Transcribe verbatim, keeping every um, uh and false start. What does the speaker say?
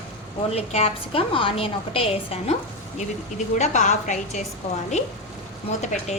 Only capsicum, onion ఒకటే వేసాను. ఇవి ఇది కూడా బాగా ఫ్రై చేసుకోవాలి. మూత పెట్టే.